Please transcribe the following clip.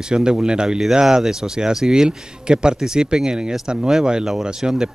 De vulnerabilidad, de sociedad civil, que participen en esta nueva elaboración de